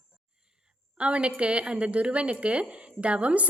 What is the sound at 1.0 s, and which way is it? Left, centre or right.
A woman's voice, right.